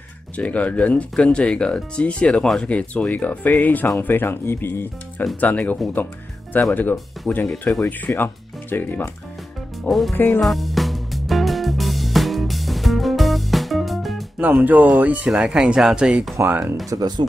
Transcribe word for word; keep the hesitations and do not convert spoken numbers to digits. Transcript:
这个人跟这个机械的话是可以做一个非常非常一比一很赞的一个互动。再把这个部件给推回去啊，这个地方 OK 啦。那我们就一起来看一下这一款这个速。